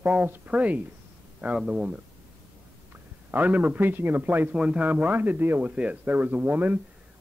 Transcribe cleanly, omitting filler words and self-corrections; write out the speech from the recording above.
False praise out of the woman. I remember preaching in a place one time where I had to deal with this. There was a woman.